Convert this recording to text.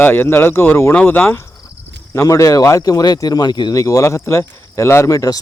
எந்த அளவுக்கு ஒரு உணவு தான் நம்முடைய வாழ்க்கை முறையை தீர்மானிக்குது. இன்றைக்கி உலகத்தில் எல்லாருமே ட்ரெஸ்.